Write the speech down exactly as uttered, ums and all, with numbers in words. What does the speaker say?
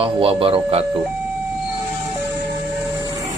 Wabarakatuh.